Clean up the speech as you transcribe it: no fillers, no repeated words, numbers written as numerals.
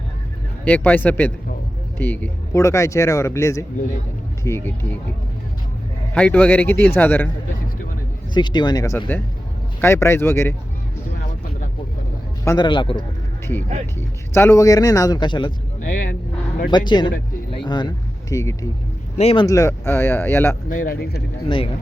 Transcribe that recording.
एक पाय सफेद. ठीक आहे. पुढं काय चेहऱ्यावर ब्लेज आहे? ठीक आहे, ठीक आहे. हाईट वगैरे किती येईल साधारण? 61 आहे का सध्या? काय प्राईज वगैरे? 15 लाख रुपये. ठीक आहे, ठीक आहे. चालू वगैरे नाही ना अजून कशालाच? बच्चे आहे ना? हां ना, ठीक आहे, ठीक आहे. नाही म्हटलं याला. नाही, रायडिंगसाठी. नाही का?